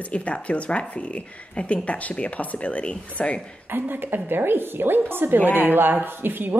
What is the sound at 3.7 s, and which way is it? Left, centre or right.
A woman's voice, right.